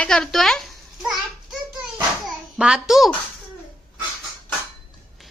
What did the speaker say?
काय करतोय? भातू.